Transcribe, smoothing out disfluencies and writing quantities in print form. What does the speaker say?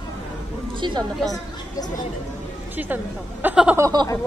She's on the phone. Guess what I did? She's on the phone.